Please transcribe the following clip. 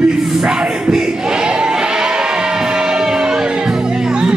Be very big.